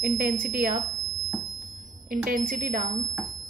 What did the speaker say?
Intensity up, intensity down.